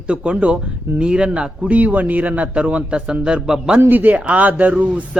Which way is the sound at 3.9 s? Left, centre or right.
Right.